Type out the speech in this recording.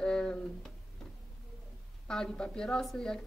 Pali papierosy, jak